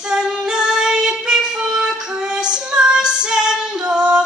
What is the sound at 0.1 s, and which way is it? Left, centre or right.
Female singing, centre.